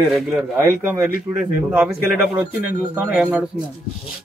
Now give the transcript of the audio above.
Regular I will come early 2 days. ఆఫీస్కి వెళ్ళేటప్పుడు వచ్చి నేను చూస్తాను ఏం నడుస్తుంది.